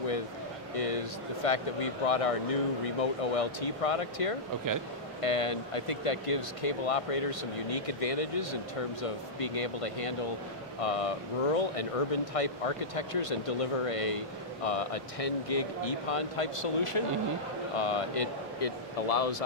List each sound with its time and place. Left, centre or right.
0.7 s speech: left